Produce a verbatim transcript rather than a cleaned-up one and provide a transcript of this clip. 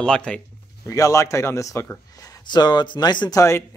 Loctite. We got Loctite on this fucker. So it's nice and tight.